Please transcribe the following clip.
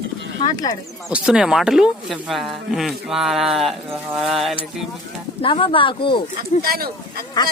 మాట్లాడు. వస్తున్నాయా మాటలు? నవ్వబాకు.